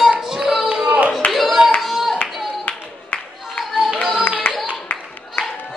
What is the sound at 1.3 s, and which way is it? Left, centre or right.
Clapping, centre.